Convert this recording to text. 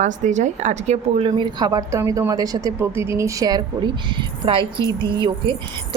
বাজতে যায়। আজকে পৌলমীর খাবার তো আমি তোমাদের সাথে প্রতিদিনই শেয়ার করি, প্রায় কি দিই ওকে। তো।